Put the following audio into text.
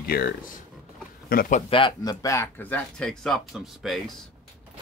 Figures. I'm gonna put that in the back because that takes up some space.